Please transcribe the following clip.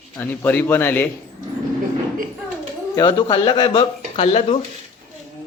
आणि परी पण आले. तेव्हा तू खाल्ला काय बघ, खाल्ला तू?